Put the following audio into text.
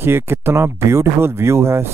देखिए कितना beautiful view है।